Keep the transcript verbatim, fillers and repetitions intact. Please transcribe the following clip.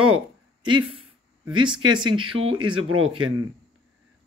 So if this casing shoe is broken.